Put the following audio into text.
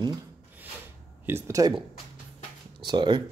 Here's the table. So